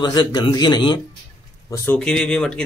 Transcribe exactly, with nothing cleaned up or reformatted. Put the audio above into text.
वैसे गंदगी नहीं है, वो सूखी हुई भी मटकी।